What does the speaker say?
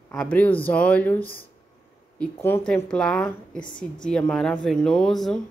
Abrir os olhos e contemplar esse dia maravilhoso.